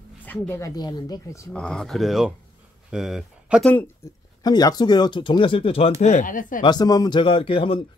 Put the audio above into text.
상대가 돼야 하는데 그렇지 못해서. 아, 그래요? 예. 하여튼, 할머니 약속해요. 정리하실 때 저한테 아, 알았어요. 말씀하면 제가 이렇게 한번.